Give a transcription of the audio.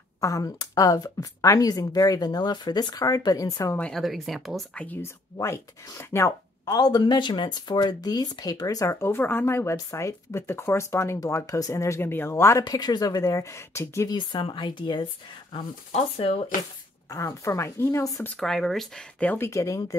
I'm using Very Vanilla for this card, but in some of my other examples, I use white. Now, all the measurements for these papers are over on my website with the corresponding blog post, and there's going to be a lot of pictures over there to give you some ideas. Also, if for my email subscribers, they'll be getting